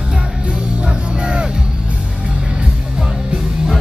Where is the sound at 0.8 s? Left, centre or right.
Right.